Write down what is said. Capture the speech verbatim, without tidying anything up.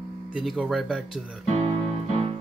Then you go right back to the.